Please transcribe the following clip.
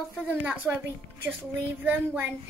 For them, that's where we just leave them when